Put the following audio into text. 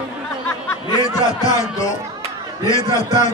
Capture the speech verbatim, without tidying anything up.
Mientras tanto, mientras tanto.